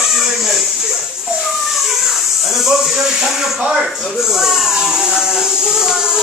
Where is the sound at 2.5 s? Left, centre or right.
Centre.